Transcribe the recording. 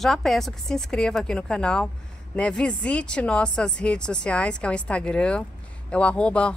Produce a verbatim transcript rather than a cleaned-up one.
Já peço que se inscreva aqui no canal, né? Visite nossas redes sociais, que é o Instagram, é o arroba.